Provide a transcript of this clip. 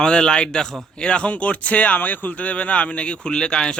আমাদের লাইট দেখো এরকম করছে, আমাকে খুলতে দেবে না, আমি নাকি খুললে কারেন্ট।